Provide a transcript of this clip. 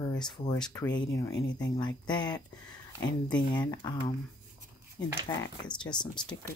As far as creating or anything like that. And then in the back is just some stickers.